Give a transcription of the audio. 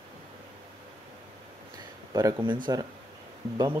Para comenzar, vamos